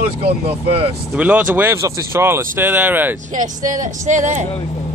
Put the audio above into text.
It's gone though first. There'll be loads of waves off this trawler. Stay there, Ed. Yeah, stay there. Stay there.